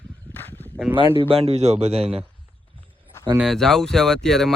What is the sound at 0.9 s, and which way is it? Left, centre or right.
Speech, centre.